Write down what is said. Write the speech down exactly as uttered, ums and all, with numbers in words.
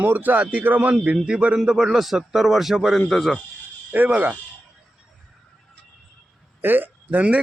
समोरचं अतिक्रमण भिंतीपर्यंत पडलं, सत्तर वर्षापर्यंतचं. हे बघा, हे धंदे.